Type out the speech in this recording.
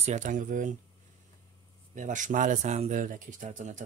Sich halt dran gewöhnen. Wer was Schmales haben will, der kriegt halt so eine